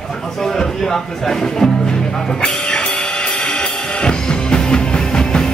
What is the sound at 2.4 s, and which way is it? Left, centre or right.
Music, left.